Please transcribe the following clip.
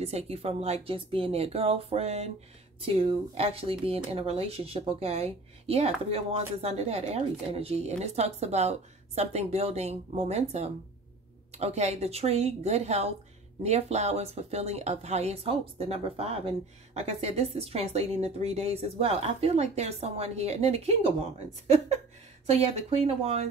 To take you from like just being their girlfriend to actually being in a relationship, okay? Yeah, Three of Wands is under that Aries energy. And this talks about something building momentum, okay? The tree, good health, near flowers, fulfilling of highest hopes, the number 5. And like I said, this is translating to 3 days as well. I feel like there's someone here. And then the King of Wands. So you have the Queen of Wands.